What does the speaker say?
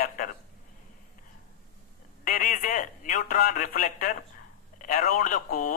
Reactor. There is a neutron reflector around the core.